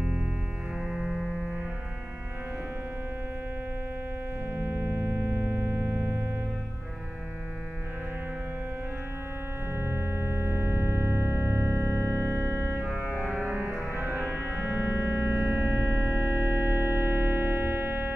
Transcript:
(no speech)